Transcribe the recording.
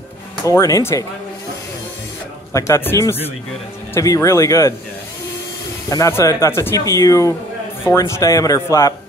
Or an intake. Like, that seems really good to be really good. Yeah. And that's a TPU 4-inch diameter flap.